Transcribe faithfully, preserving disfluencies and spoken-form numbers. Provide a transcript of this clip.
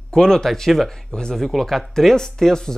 Conotativa, eu resolvi colocar três textos.